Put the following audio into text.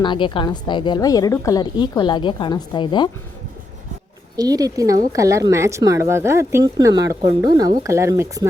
ಹಾಗೆ ಕಾಣಿಸ್ತಾ ಇದೆ ಅಲ್ವಾ? ಎರಡು ಕಲರ್ ಈಕ್ವಲ್ ಆಗಿ ಕಾಣಿಸ್ತಾ ಇದೆ. ಈ ರೀತಿ ನಾವು ಕಲರ್ ಮ್ಯಾಚ್ ಮಾಡುವಾಗ ಥಿಂಕ್ನ ಮಾಡಿಕೊಂಡು ನಾವು ಕಲರ್ ಮಿಕ್ಸ್ನ.